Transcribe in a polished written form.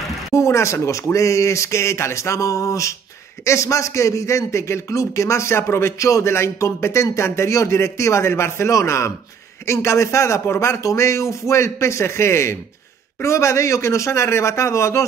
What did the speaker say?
Muy buenas, amigos culés, ¿qué tal estamos? Es más que evidente que el club que más se aprovechó de la incompetente anterior directiva del Barcelona, encabezada por Bartomeu, fue el PSG. Prueba de ello que nos han arrebatado a dos